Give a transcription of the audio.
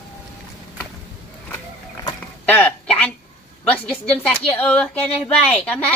Tuh, kan. Bos geus jam sakieu eueuh keneh bae. Ka.